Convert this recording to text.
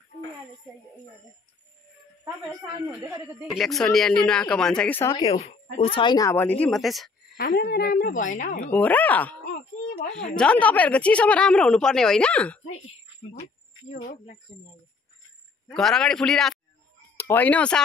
Black Sonia लिनु आएको भन्छ कि सक्यो, ऊ छैन अब अलिअलि मात्रै छ। हाम्रो राम्रो भएन हो र? झन् तपाईँहरूको चिसोमा राम्रो हुनुपर्ने होइन? घर अगाडि फुलिरहेको होइन।